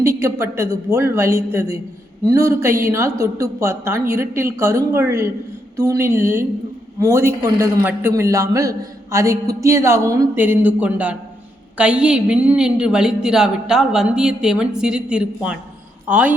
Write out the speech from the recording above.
துண்டிக்கப்பட்டது போல் வலித்தது. இன்னொரு கையினால் தொட்டுப் பார்த்தான். இருட்டில் கருங்கல் தூணில் மோதிக் கொண்டது மட்டுமில்லாமல் அதைக் குத்தியதாகவும் தெரிந்து கொண்டான். கையை விண் என்று வலித்திராவிட்டால் வந்தியத்தேவன் சிரித்திருப்பான்.